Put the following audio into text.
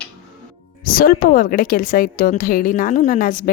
ಸ್ವಲ್ಪ ಹೊರಗಡೆ ಕೆಲಸ ಇತ್ತು ಅಂತ ಹೇಳಿ ನಾನು ನನ್ನ ಹಸ್ಬೆಂಡ್.